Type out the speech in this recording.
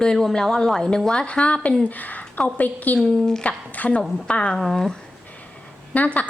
โดยรวมแล้วอร่อยนึกว่าถ้าเป็นเอาไปกินกับขนมปัง น่าจะ